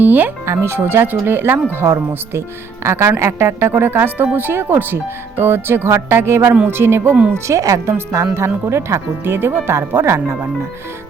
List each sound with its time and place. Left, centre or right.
0.0 s speech: right
0.4 s speech: right